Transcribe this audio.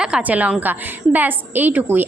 কাঁচা লঙ্কা, ব্যাস এইটুকুই।